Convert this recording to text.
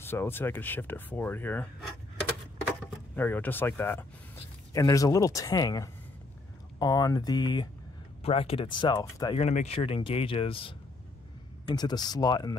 So let's see if I can shift it forward here. There we go, just like that. And there's a little tang on the bracket itself that you're gonna make sure it engages into the slot in